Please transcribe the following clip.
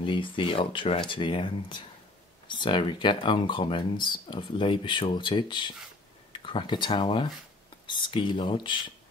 Leave the ultra rare to the end. So we get uncommons of Labour Shortage, Krakatoa, Ski Lodge,